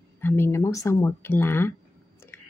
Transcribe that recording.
Và mình đã móc xong một cái lá.